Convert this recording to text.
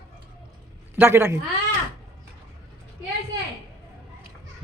ডাকে ডাকে। হ্যাঁ, কি হয়েছে?